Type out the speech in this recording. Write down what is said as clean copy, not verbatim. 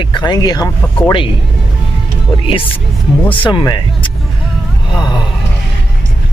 खाएंगे हम पकौड़े और इस मौसम में।